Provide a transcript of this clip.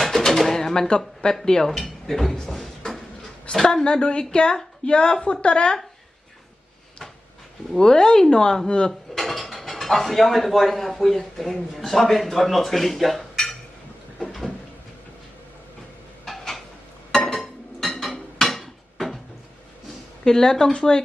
เห็นไหมนะมันก็แป๊บเดียว Det går inte snabbt. Stannar du icke? Ja, fortare. เว้ยหนอเหือ Alltså jag har inte varit här på jättelänge. Så han vet inte vart något ska ligga. กินแล้วต้องช่วย